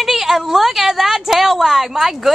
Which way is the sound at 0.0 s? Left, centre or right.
Centre.